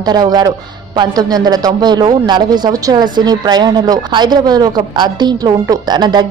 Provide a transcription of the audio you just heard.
కాంతారావు గారు 1990లో 40 సంవత్సరాల సినీ ప్రయాణంలో హైదరాబాద్ లో ఒక అద్దె ఇంట్లో ఉంటూ తన